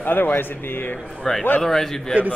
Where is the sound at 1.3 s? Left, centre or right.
Centre.